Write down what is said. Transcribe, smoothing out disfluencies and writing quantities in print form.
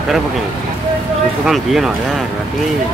කරපු කෙනෙක්. සුදුසුකම් තියෙනවා. එයා රටේ.